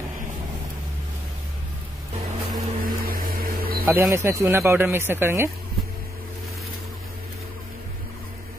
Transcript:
अभी हम इसमें चूना पाउडर मिक्स करेंगे।